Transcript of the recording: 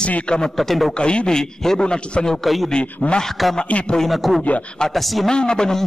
Kama tutatenda ukaidi, hebu na tufanye ukaidi, mahakama ipo inakuja, atasimama bwana.